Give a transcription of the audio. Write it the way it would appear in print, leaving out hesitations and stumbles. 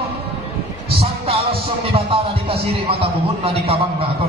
Sangka' losson di Batara dikasiri' mata bubunna dikabangnga' to.